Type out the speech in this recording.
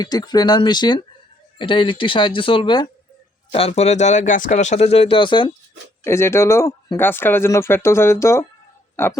Electric planer machine, এটা electric সাহায্যে চলবে। তারপরে যারা গাছ কাটার সাথে জড়িত আছেন, এই যে এটা হলো গাছ কাটার জন্য পেট্রোল চালিত।